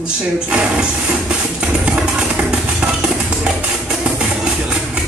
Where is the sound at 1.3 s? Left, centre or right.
Centre.